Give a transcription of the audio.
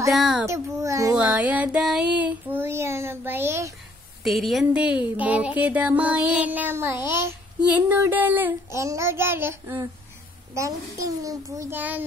ಪೂವಾಯದಾಯೆ ತೆರಿಯಂದೆ ಮೋಕೆದ ಮಾಯೆ ಎನ್ನುಡಲು. ದಂಟಿನಿ ಪೂಜಾನ.